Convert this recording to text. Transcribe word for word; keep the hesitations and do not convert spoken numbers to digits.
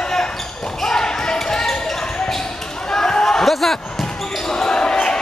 出すな。